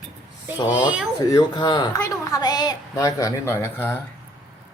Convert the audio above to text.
ซอสซีอิ๊วค่ะ ให้ดูทำเอง ได้ค่ะนิดหน่อยนะคะ